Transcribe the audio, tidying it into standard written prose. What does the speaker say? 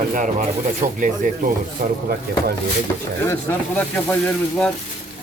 Var. Bu da çok lezzetli olur. Sarı kulak kefal diye de geçer. Evet, sarı kulak kefallerimiz var.